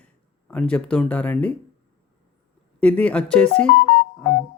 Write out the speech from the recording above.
అని చెప్తూ ఉంటారండి. ఇది వచ్చేసి.